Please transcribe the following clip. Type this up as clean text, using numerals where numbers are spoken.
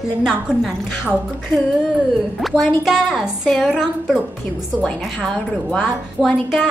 และน้องคนนั้นเขาก็คือ วานิก้าเซรั่มปลุกผิวสวยนะคะ หรือว่าวานิก้า